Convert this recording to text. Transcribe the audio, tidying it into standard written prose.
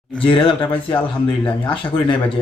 যে রেজাল্টটা পাইছি আলহামদুলিল্লাহ, আমি আশা করি নাই ভাই যে।